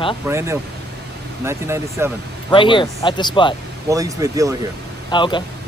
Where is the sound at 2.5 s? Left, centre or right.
Centre.